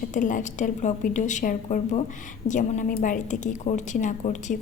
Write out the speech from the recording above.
সাথে lifestyle blog video share করব, যেমন আমি বাড়িতে কি করছি না করছি।